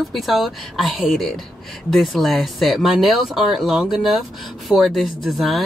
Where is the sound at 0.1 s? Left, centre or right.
Centre.